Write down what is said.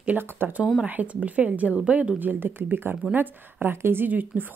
الا قطعتوهم راه حيت بالفعل ديال البيض وديال داك البيكربونات راه كيزيدوا يتنفخوا.